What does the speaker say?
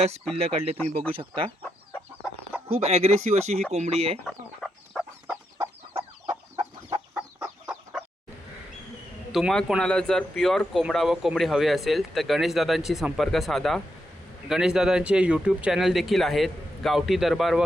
पिल्लं काढले, तुम्ही बघू शकता. खूप ॲग्रेसिव्ह अशी ही कोंबडी आहे. तुम्हाला कोणाला जर प्युअर कोंबडा व कोंबडी हवी असेल तर गणेशदादांशी संपर्क साधा. गणेशदादांचे यूट्यूब चॅनल देखील आहेत, गावठी दरबार व.